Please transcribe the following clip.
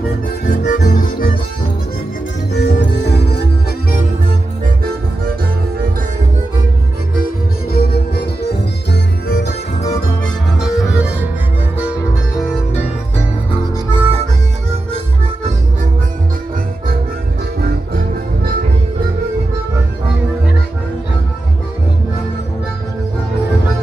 (no speech)